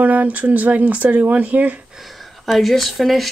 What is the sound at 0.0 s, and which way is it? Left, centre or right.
Speech, right.